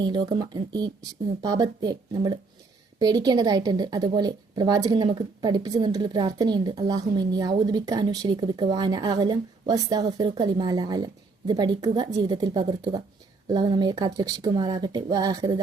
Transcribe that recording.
ഈ പാപത്തെ നമ്മൾ പേടിക്കേണ്ടതായിട്ടുണ്ട്. അതുപോലെ പ്രവാചകൻ നമുക്ക് പഠിപ്പിച്ചു തന്നിട്ടുള്ള പ്രാർത്ഥനയുണ്ട്, അല്ലാഹുമ്മ ഇന്നി അഊദു ബിക അൻ ഉശ്രിക ബിക വഅന അഅലം വഅസ്തഗ്ഫിറുക ലിമാ ലാ അഅലം. ഇത് പഠിക്കുക, ജീവിതത്തിൽ പകർത്തുക. അള്ളാഹു നമ്മെ കാത്തുരക്ഷിക്കുമാറാകട്ടെ. വആഖിറു.